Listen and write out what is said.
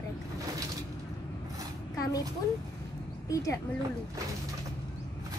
Mereka. Kami pun tidak melulu.